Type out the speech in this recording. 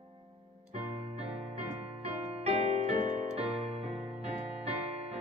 (no speech)